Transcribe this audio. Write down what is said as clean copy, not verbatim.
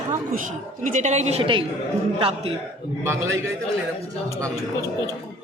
খুশি, তুমি যেটা গাইবে সেটাই প্রাপ্তি। বাংলায় গাইতে পারলে এরকম বাংলা।